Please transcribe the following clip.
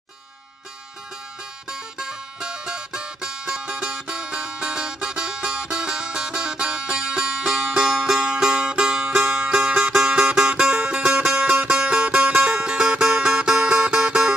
(no speech)